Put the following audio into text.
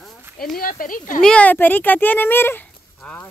Es nido de perica. Nido de perica tiene, mire.